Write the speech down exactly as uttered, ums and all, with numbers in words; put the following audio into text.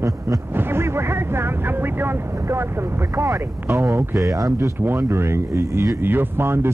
And we rehearsing. I'm, I'm, we doing doing some recording. Oh, okay. I'm just wondering, you, your fondest.